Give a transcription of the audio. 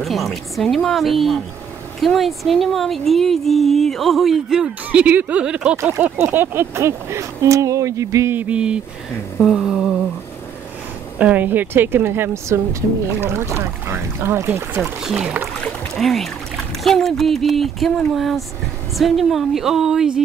Okay. Mommy. Swim to mommy. Swim to mommy. Come on, swim to mommy. There he is. Oh, he's so cute. Oh, you baby. Oh. All right, here, take him and have him swim to me one more time. All right. Oh, that's so cute. All right. Come on, baby. Come on, Miles. Swim to mommy. Oh, he's